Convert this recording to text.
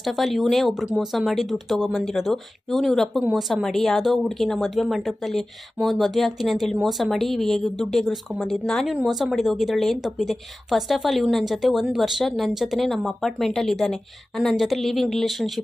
First of all ಇವನೇ ಒಬ್ರಿಗೆ ಮೋಸ ಮಾಡಿ ದುಡ್ಡು ತೊಗೊಂಬಂದಿರೋದು. ಇವನು ಇವ್ರ ಅಪ್ಪಗೆ ಮೋಸ ಮಾಡಿ ಯಾವುದೋ ಹುಡುಗಿನ ಮದುವೆ ಮಂಟಪದಲ್ಲಿ ಮದುವೆ ಆಗ್ತೀನಿ ಅಂತೇಳಿ ಮೋಸ ಮಾಡಿ ದುಡ್ಡು ಎಗರಿಸ್ಕೊಂಬಂದಿದ್ದು. ನಾನು ಇವ್ನು ಮೋಸ ಮಾಡಿದ್ದು ಹೋಗಿದ್ರಲ್ಲಿ ಏನು ತಪ್ಪಿದೆ? First of all ಇವ್ನು ನನ್ನ ಜೊತೆ ಒಂದು ವರ್ಷ ನನ್ನ ಜೊತೆನೇ ನಮ್ಮ ಅಪಾರ್ಟ್ಮೆಂಟಲ್ಲಿ ಇದ್ದಾನೆ, ನನ್ನ ಜೊತೆ ಲಿವಿಂಗ್ ರಿಲೇಷನ್ಶಿಪ್.